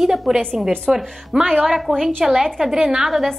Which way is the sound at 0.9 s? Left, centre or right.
Centre.